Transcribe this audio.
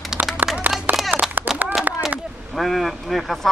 Ми не.